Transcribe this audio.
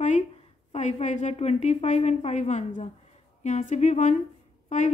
5 5 5 ज़ा 25 एंड 5 1 ज़ा, यहाँ से भी 1 5।